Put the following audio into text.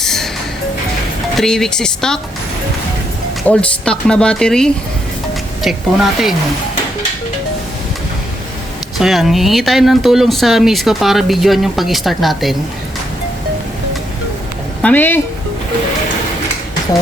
3 weeks stock. Old stock na battery. Check po natin. So yan, hingi tayo ng tulong sa miss ko para videoan yung pag-start natin. Mami! So,